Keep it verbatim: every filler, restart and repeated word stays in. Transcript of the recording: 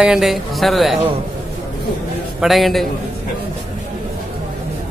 എങ്ങനെയുണ്ട്? ഉഷാറല്ലേ? പടം എങ്ങനെയുണ്ട്?